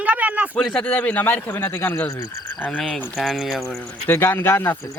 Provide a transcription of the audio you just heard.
গাবি আর নাচবি? পুলিশ সাথে যাবি না মার খাবি না তুই গান গাবি? আমি গান গাবো রে ভাই। তুই গান গা, নাচ।